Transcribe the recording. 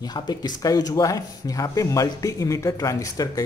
यहाँ पे किसका यूज हुआ है, यहाँ पे multi emitter transistor का।